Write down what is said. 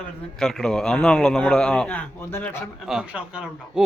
കർക്കിടക അന്നാണല്ലോ നമ്മുടെ 1.5 ലക്ഷം 2 ലക്ഷം ആൾക്കാരുണ്ടാവും.